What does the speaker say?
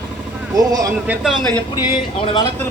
அவங்க பெற்றவங்க எப்படி அவனை வளர்த்து.